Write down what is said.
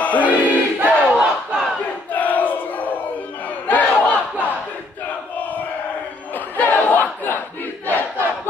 I te waka! Ki te urunga! Te waka! Ki te moenga! Te waka! Ki te.